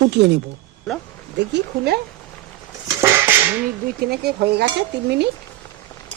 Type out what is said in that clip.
ফুটিয়ে নেব। দেখি খুলে মিনিট দুই তিনেকে হয়ে গেছে, 3 মিনিট।